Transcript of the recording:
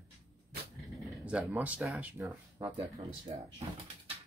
Is that a mustache? No, not that kind of stash.